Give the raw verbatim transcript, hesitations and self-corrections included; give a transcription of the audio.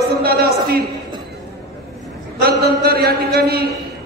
वसंतदादा असतील, तदनंतर या ठिकाणी.